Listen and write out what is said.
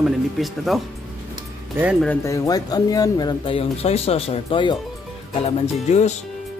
Maninipis na to. Then, meron tayong white onion, meron tayong soy sauce or toyo, calamansi juice,